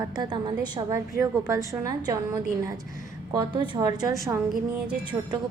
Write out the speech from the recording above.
অর্থাৎ আমাদের সবার প্রিয় গোপাল সোনার জন্মদিন আজ। কত ঝড় জল সঙ্গে নিয়ে যে ছোট্ট।